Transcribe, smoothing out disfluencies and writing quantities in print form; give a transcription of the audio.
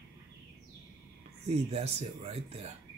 Breathe. That's it right there.